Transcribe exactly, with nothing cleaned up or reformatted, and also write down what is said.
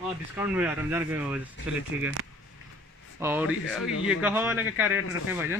हाँ, डिस्काउंट में रमजान के वजह से। चलिए ठीक है। और ये, ये गहवा वाले का क्या रेट रखे हैं भाईजान?